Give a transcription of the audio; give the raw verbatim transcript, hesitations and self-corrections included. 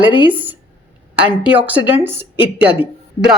Calories, antioxidants इत्यादी. द्रा.